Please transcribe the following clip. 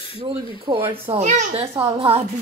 Really record, so that's all I be.